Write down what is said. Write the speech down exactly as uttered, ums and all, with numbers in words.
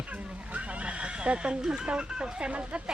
แต่ตรงมันตรงแต่มันก็แต